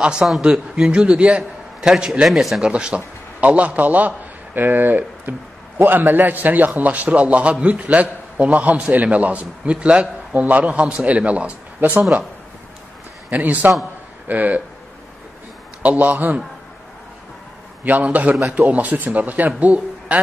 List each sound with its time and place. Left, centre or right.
0.0 s a man's voice: centre
2.6 s a man's voice: centre
13.3 s a man's voice: right
15.8 s a man's voice: right
17.8 s a man's voice: right